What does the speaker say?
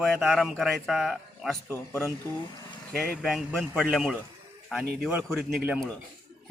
वयात आराम करायचा असतो, परंतु हे बँक बंद पडल्यामुळं आणि दिवाळखोरीत निघाल्यामुळं.